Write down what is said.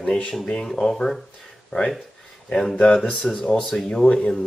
Stagnation being over, right? And this is also you in